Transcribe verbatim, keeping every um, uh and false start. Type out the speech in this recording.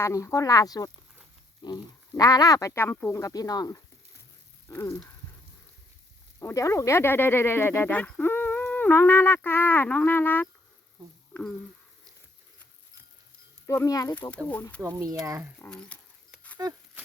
นี่คนล่าสุด นี่ดาราประจำฝูงกับพี่น้อง อืม โอ้เดี๋ยวลูกเดี๋ยวเดี๋ยวเดี๋ยวเดี๋ยวเดี๋ยวเดี๋ยวเดี๋ยวอืมน้องน่ารักค่ะน้องน่ารัก อืม ตัวเมียหรือตัวผู้นี่ ตัวเมีย อ่า